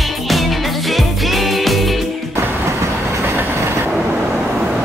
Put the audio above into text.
In the city.